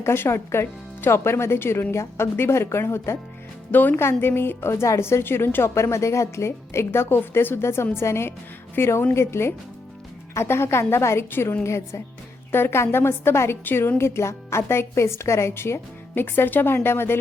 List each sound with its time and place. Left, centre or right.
0.0 s speech: left
3.7 s speech: left